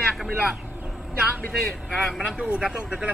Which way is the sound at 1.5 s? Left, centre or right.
Centre.